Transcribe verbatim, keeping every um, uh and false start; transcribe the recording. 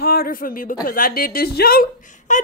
Harder for me because I did this joke. I